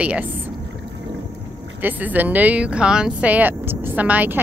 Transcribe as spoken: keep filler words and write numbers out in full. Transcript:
This. This is a new concept somebody came.